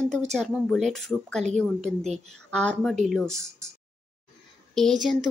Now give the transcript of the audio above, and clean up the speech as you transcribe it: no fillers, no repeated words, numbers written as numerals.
జంతువు చర్మం bullet proof కలిగి ఉంటుంది? ఆర్మడిలోస్. ఏ జంతువు?